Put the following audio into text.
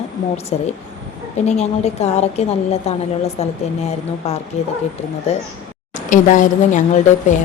Mortuary. പിന്നെ ഞങ്ങളുടെ കാറൊക്കെ നല്ല തണലുള്ള സ്ഥലത്ത് തന്നെയായിരുന്നു പാർക്ക് ചെയ്തൊക്കെ ഇട്ടിരുന്നത്. ഇതായിരുന്നു ഞങ്ങളുടെ.